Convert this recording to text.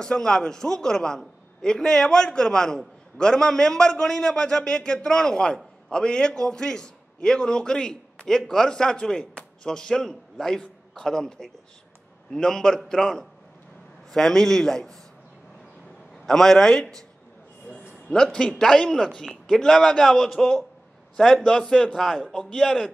પ્રસંગ આવે, શું કરવાનું? એકને એવોઇડ કરવાનું. ઘરમાં મેમ્બર ગણીને પાછા બે કે ત્રણ હોય. હવે એક ઓફિસ, એક નોકરી, એક ઘર સાચવે, સોશિયલ લાઈફ ખતમ થઈ ગઈ છે. Number 3, family life. Am I right? નથી, ટાઈમ નથી. કેટલા વાગે આવો છો સાહેબ? 10 થાય, 11.